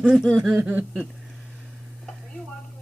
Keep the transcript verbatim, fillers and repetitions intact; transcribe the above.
Are you watching?